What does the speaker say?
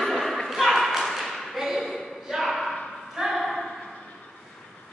Ready? Jump. Turn.